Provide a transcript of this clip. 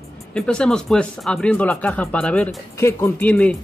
Empecemos pues abriendo la caja para ver qué contiene.